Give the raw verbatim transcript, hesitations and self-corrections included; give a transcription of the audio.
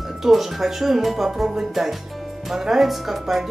Тоже хочу ему попробовать дать. Понравится, как пойдет.